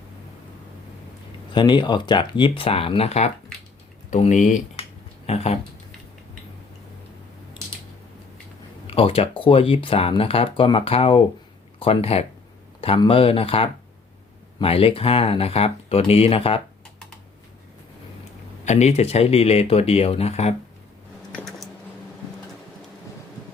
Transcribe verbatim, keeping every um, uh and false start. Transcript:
คราวนี้ออกจาก ยี่สิบสาม นะครับ ตรงนี้นะครับ ออกจากขั้ว ยี่สิบสาม นะครับ ก็มาเข้า Contact Timer นะครับ หมายเลข ห้า นะครับ ตัวนี้นะครับ อันนี้จะใช้รีเลย์ตัวเดียวนะครับ